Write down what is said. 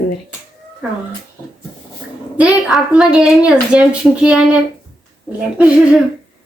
Direkt. Tamam. Direkt aklıma geleni yazacağım çünkü yani bilemiyorum.